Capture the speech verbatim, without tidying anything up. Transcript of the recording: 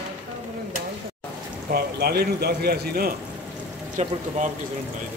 लाले नूं दस रहा सी ना चपड़ कबाब किस तरह बनाई।